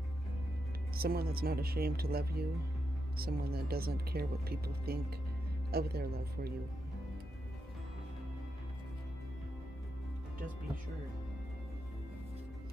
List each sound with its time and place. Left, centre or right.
0.9 s speech: right